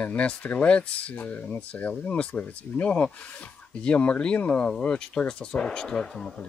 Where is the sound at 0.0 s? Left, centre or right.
Left.